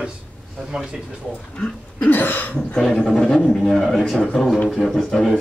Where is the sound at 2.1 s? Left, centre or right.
Left.